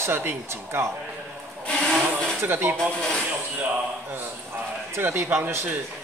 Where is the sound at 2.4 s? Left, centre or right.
Right.